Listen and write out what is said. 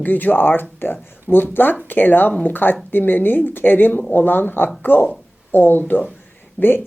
Gücü arttı. Mutlak kelam mukaddimenin kerim olan hakkı oldu ve.